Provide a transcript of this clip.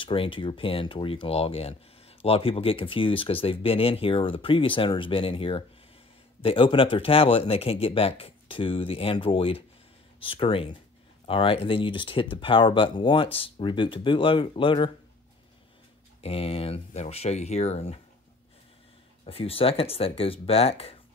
Screen to your PIN to where you can log in. A lot of people get confused because they've been in here or the previous owner has been in here. They open up their tablet and they can't get back to the Android screen. All right, and then you just hit the power button once, reboot to bootloader, and that'll show you here in a few seconds that it goes back.